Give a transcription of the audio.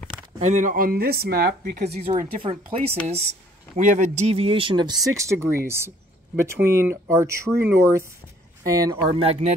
And then on this map, because these are in different places, we have a deviation of 6 degrees between our true north and our magnetic.